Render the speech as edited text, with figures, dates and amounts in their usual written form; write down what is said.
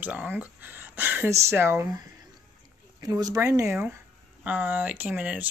Samsung. So it was brand new. It came in its